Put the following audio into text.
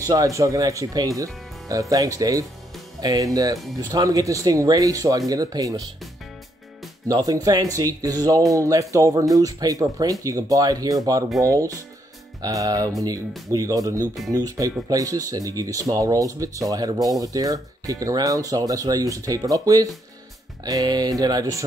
Side so I can actually paint it. Thanks, Dave. And it's time to get this thing ready so I can get it painted. Nothing fancy. This is all leftover newspaper print. You can buy it here by the rolls when you go to new newspaper places, and they give you small rolls of it. So I had a roll of it there kicking around. So that's what I use to tape it up with. And then I just